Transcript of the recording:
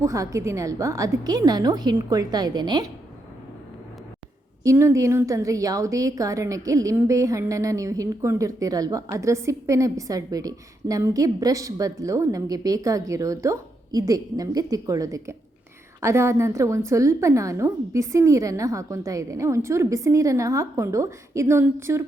ಹಾಕಿದ್ದೀನಲ್ವ, ಅದಕ್ಕೆ ನಾನು ಹಿಂಡ್ಕೊಳ್ತಾ ಇದ್ದೇನೆ. ಇನ್ನೊಂದು ಏನು ಅಂತಂದರೆ, ಯಾವುದೇ ಕಾರಣಕ್ಕೆ ಲಿಂಬೆ ಹಣ್ಣನ್ನು ನೀವು ಹಿಂಡ್ಕೊಂಡಿರ್ತೀರಲ್ವ, ಅದರ ಸಿಪ್ಪೆನ ಬಿಸಾಡಬೇಡಿ. ನಮಗೆ ಬ್ರಷ್ ಬದಲು ನಮಗೆ ಬೇಕಾಗಿರೋದು ಇದೆ ನಮಗೆ ತಿಕ್ಕೊಳ್ಳೋದಕ್ಕೆ. ಅದಾದ ನಂತರ ಒಂದು ಸ್ವಲ್ಪ ನಾನು ಬಿಸಿ ನೀರನ್ನು ಹಾಕ್ಕೊತಾ ಇದ್ದೇನೆ. ಒಂಚೂರು ಬಿಸಿ ನೀರನ್ನು ಹಾಕ್ಕೊಂಡು ಇದನ್ನೊಂಚೂರು.